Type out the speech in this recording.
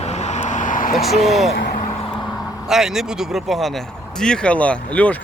Так що. Ай, не буду про погане. З'їхала, Льошка.